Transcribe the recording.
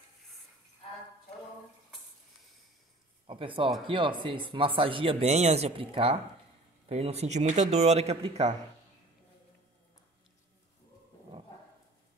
Ó, pessoal, aqui, ó, vocês massageia bem antes de aplicar, pra ele não sentir muita dor na hora que aplicar. Ó.